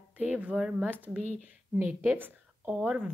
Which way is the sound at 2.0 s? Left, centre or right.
Right.